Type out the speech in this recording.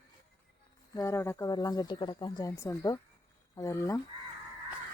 വേറെ എവിടെയൊക്കെ വെള്ളം കെട്ടിക്കിടക്കാൻ ചാൻസ് ഉണ്ടോ അതെല്ലാം.